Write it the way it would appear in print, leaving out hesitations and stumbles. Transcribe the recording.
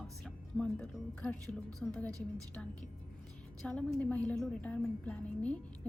అవసరం. మందులు, ఖర్చులు, సొంతగా జీవించడానికి. చాలామంది మహిళలు రిటైర్మెంట్ ప్లానింగ్ని.